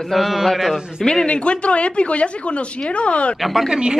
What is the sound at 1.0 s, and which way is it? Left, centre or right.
Speech, left.